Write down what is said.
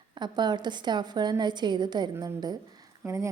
അപ്പോൾ അവിടുത്തെ സ്റ്റാഫുകൾ തന്നെ അത് ചെയ്ത് തരുന്നുണ്ട്. അങ്ങനെ.